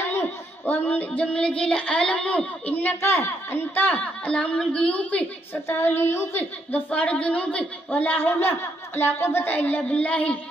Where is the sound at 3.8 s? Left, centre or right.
Left.